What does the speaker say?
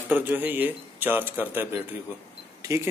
जो है ये चार्ज करता है बैटरी को, ठीक है।